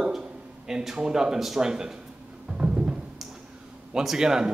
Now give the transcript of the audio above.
And toned up and strengthened. Once again, I'm